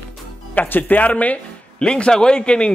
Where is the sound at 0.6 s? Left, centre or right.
Left.